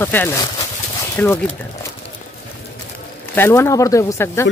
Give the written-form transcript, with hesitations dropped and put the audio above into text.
فعلا حلوة جدا بالوانها برضو يا أبو سجدة.